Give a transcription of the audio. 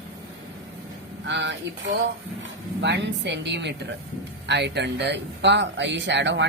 ഇപ്പോ 1 സെന്റിമീറ്റർ ആയിട്ടുണ്ട്. ഇപ്പൊ ഈ ഷാഡോ.